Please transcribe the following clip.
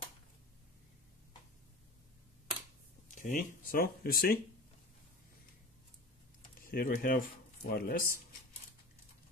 Okay, so you see, here we have wireless.